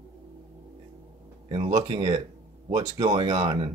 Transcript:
And looking at what's going on.